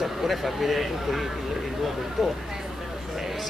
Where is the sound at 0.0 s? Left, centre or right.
Centre.